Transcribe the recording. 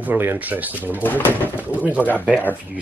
Overly interested in them. Let me look at a better view.